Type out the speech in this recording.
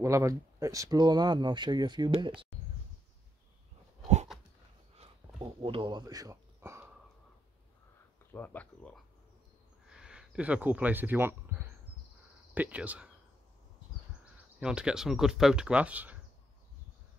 We'll have a explore round and I'll show you a few bits. Wood all over the shop. Right back as well. This is a cool place if you want pictures. You want to get some good photographs.